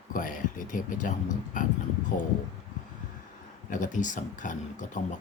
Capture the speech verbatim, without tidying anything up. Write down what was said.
แควหรือเทพเจ้าเมืองปากน้ำโพ แล้วก็ที่สำคัญก็ต้องมา